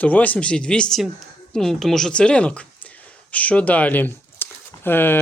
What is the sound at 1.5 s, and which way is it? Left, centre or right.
Speech, centre.